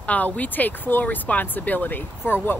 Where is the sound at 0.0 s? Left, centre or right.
Centre.